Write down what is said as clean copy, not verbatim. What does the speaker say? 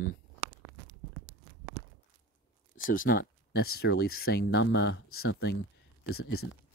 So it's not necessarily saying Nama something isn't.